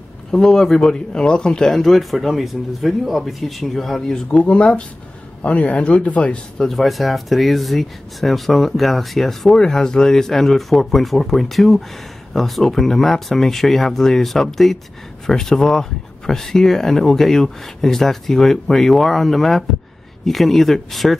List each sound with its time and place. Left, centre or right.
0.3 s speech: centre
1.7 s speech: centre
4.1 s speech: left
6.6 s speech: centre